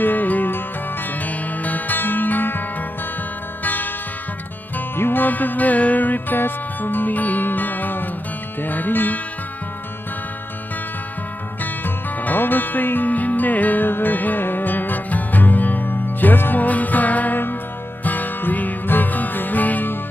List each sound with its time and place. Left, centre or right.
0.0 s music: left
3.6 s music: left
11.6 s music: left